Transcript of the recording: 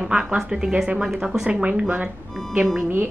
Kelas 2-3 SMA gitu, aku sering main banget game ini.